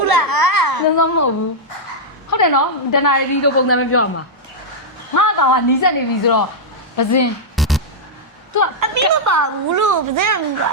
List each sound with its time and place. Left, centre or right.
0.0 s a sound: right
0.9 s a woman's voice: left
2.3 s a woman's voice: left
5.1 s a woman's voice: left
7.5 s music: centre
8.8 s a woman's voice: right